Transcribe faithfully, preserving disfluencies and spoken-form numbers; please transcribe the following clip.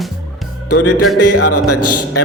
തൊണ്ണൂറ്റെട്ട് അറുപത്തഞ്ച്.